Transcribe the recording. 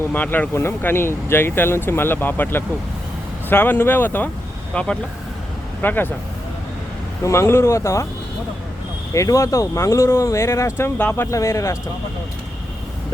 మాట్లాడుకున్నాం. కానీ జగిత్యాల నుంచి మళ్ళీ బాపట్లకు. శ్రావణ్ నువ్వే పోతావా బాపట్ల? ప్రకాశ నువ్వు మంగళూరు పోతావా? ఎటు పోతావు? మంగళూరు వేరే రాష్ట్రం, బాపట్ల వేరే రాష్ట్రం.